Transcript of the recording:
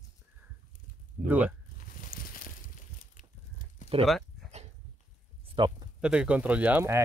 2, 3. 3. Stop. Aspetta che controlliamo.